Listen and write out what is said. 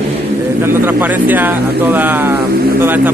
Dando transparencia a toda esta